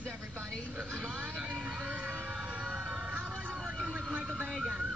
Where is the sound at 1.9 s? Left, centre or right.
Right.